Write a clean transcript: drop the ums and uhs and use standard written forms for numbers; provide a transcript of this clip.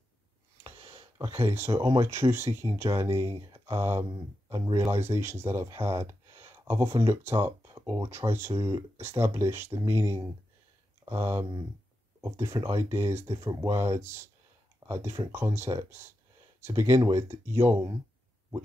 Okay, so on my truth-seeking journey and realizations that I've had, I've often looked up or tried to establish the meaning of different ideas, different words, different concepts. To begin with, Yom, which